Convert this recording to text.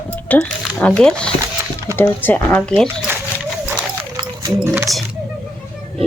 একটা আগের, এটা হচ্ছে আগের।